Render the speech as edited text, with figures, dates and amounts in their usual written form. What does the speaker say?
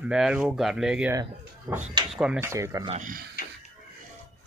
बैल वो घर ले गया है, उसको हमने सेल करना है।